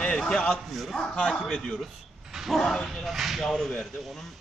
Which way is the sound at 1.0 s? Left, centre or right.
Centre.